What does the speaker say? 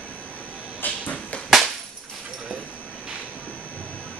It is.